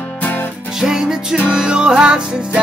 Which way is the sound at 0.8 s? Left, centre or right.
Centre.